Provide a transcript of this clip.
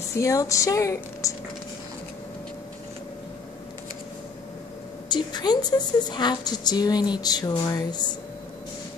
Messy old shirt. Do princesses have to do any chores?